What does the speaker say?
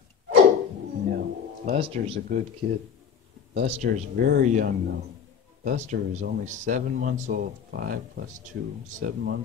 Yeah, Lester's a good kid. Lester is very young though. Lester is only 7 months old. 5 plus 2, 7 months.